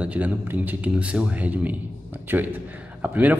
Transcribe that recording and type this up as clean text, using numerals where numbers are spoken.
Tá tirando print aqui no seu Redmi Note 8. A primeira